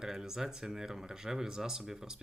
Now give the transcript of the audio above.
Реалізація нейромережевих засобів.